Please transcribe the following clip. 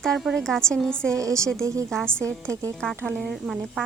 তারপরে গাছের নিচে এসে দেখি গাছের থেকে কাঁঠালের মানে।